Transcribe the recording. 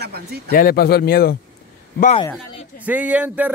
Ya le pasó el miedo. Vaya. Siguiente.